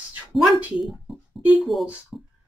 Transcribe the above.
20 equals.